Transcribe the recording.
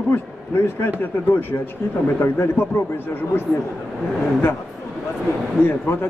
Но искать это дольше, очки там и так далее. Попробуй, если ошибусь, нет. Да. Нет, вот.